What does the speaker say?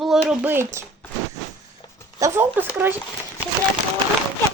Було робити. Та фокус, коротше, що треба було робити.